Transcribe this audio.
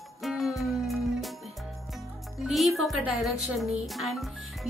Leaf ఒక డైరెక్షన్ని and.